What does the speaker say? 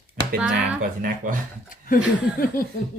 มันเป็นน้ำก่อนสินักวะ